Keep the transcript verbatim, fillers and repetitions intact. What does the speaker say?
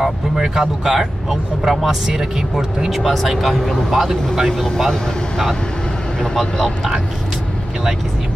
Pro Mercado Car, vamos comprar uma cera que é importante passar em carro envelopado, que meu carro é envelopado, não é pintado, envelopado pela Altag. Aquele likezinho.